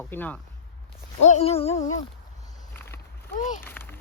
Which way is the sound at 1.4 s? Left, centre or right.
Left.